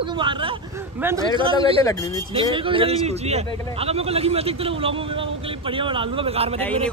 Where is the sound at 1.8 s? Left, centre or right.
Centre.